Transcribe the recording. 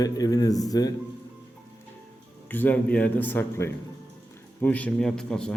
Evinizde güzel bir yerde saklayın. Bu işlemi yaptıktan sonra.